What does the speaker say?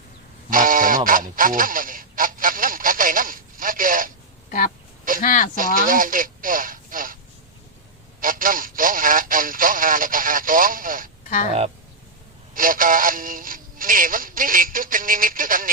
มักแต่นอกบ้านนี่ กลับ ปู น้ำมันนี่กลับน้ำกลับไปน้ำมาเถอะ กับ52 ว่าเลขเออเออกลับน้ำ25อัน25แล้วก็52เออ ค่ะ ครับ แล้วก็อันนี่มันมีอีกจุดเป็นนิมิตคือกัน.